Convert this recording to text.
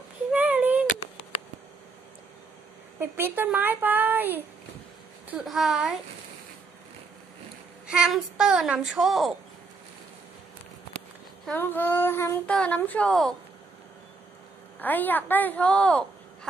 พี่แม่ลิง ไปปีนต้นไม้ไป สุดท้าย แฮมสเตอร์นำโชค นั่นคือแฮมสเตอร์นำโชค ไออยากได้โชค